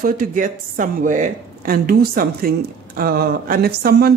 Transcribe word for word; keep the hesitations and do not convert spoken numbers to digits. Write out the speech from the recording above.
To get somewhere and do something, uh, and if someone